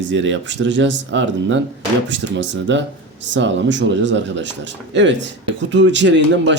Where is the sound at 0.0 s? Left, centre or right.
Right.